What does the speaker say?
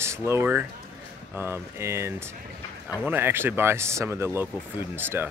Slower, and I want to actually buy some of the local food.